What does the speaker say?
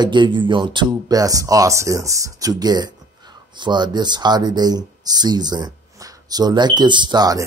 I give you your two best options to get for this holiday season. So let's get started.